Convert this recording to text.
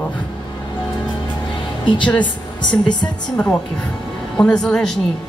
І через 77 років у незалежній